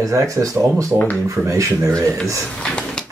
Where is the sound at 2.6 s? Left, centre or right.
Centre.